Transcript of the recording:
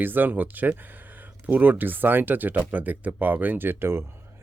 Reason হচ্ছে পুরো ডিজাইনটা যেটা আপনারা দেখতে পাবেন, যেটা।